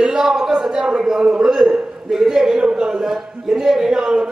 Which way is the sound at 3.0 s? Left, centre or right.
Centre.